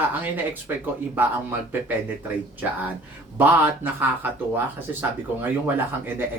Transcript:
Ang ina-expect ko, iba ang magpe-penetrate dyan. But nakakatuwa kasi sabi ko ngayon wala kang ina.